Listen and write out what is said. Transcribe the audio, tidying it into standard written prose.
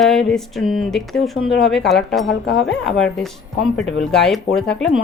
বেশ দেখতেও সুন্দর হবে, কালারটাও হালকা হবে, আবার বেশ কমফোর্টেবল, গায়ে পরে থাকলে।